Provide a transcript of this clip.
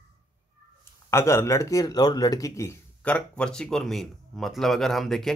अगर लड़के और लड़की की कर्क, वृश्चिक और मीन, मतलब अगर हम देखें।